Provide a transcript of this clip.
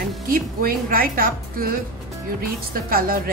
And keep going right up till you reach the color red.